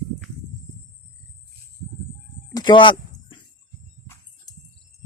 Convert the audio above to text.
จวก